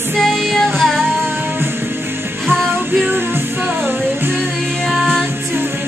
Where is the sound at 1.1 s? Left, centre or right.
Right.